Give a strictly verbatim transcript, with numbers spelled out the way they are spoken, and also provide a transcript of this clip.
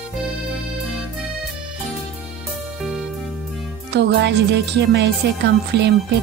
तो गाइस देखिए, मैं इसे कम फ्लेम पे।